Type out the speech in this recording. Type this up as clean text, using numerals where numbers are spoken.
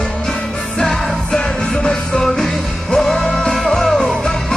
Серце візьми собі, о-о-о.